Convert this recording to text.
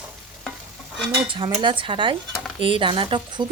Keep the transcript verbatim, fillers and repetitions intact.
কোনো ঝামেলা ছাড়াই এই রান্নাটা খুবই।